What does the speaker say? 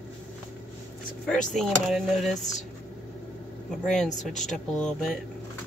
So first thing you might have noticed, my brand switched up a little bit.